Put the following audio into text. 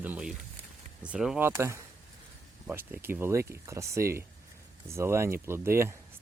Будемо їх зривати. Бачите, які великі, красиві, зелені плоди.